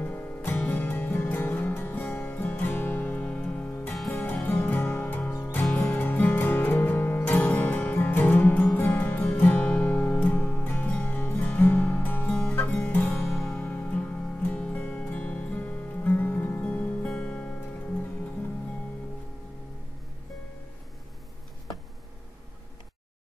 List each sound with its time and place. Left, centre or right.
0.0 s music: left
13.3 s music: centre
13.6 s music: left